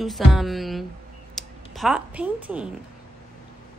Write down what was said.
Do some pot painting.